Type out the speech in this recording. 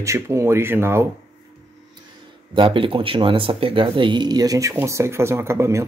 Tipo um original. Dá para ele continuar nessa pegada aí e a gente consegue fazer um acabamento.